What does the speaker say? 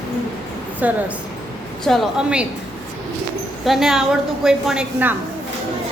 સરસ. ચલો અમિત, તને આવડતું કોઈ પણ એક નામ.